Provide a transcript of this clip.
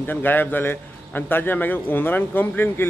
थंयच्यान गायब जाले आनी ताजे मागीर ओनरान कंप्लेन केली.